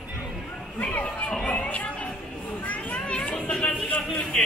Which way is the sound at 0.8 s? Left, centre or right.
Left.